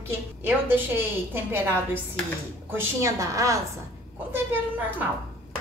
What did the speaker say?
Porque eu deixei temperado esse coxinha da asa com tempero normal.